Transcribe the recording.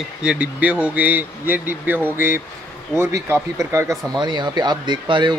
ये डिब्बे हो गए, ये डिब्बे हो गए, और भी काफ़ी प्रकार का सामान यहाँ पे आप देख पा रहे हो।